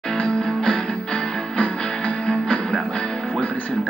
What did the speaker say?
Programa fue presentado.